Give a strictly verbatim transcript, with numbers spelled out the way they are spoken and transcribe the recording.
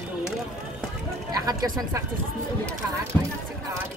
Er hat ja schon gesagt, das ist ein Unikat, einzigartig.